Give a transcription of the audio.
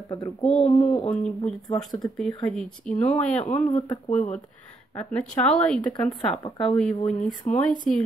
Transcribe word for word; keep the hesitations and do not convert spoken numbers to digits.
По-другому, он не будет во что-то переходить иное, он вот такой вот от начала и до конца, пока вы его не смоете.